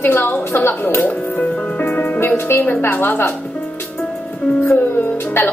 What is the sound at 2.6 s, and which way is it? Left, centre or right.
Speech, left.